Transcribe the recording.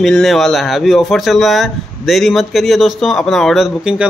मिलने वाला है। अभी ऑफर चल रहा है, देरी मत करिए दोस्तों, अपना ऑर्डर बुकिंग कर।